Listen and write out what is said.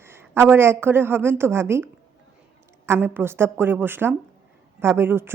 আবার এক ঘরে হবেন তো ভাবি? আমি প্রস্তাব করে বসলাম। ভাবির উচ্চ।